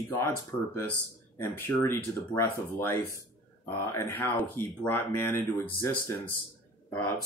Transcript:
God's purpose and purity to the breath of life, and how he brought man into existence.